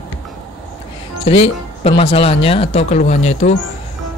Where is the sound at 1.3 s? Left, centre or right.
Centre.